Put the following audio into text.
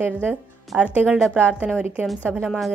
അർത്ഥികളുടെ പ്രാർത്ഥന ഒരിക്കലും സഫലമാകരുത്.